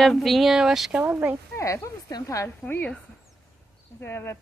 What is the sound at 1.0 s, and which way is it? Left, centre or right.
Speech, right.